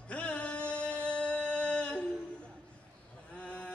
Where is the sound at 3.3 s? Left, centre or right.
Left.